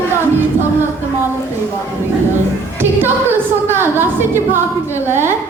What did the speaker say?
நீ தமிழத்தை மாலை செய்வாங்க. டிக்டாக்ல சொன்னா ரசிச்சு பார்ப்பீங்களே.